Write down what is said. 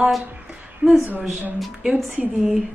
Mas hoje eu decidi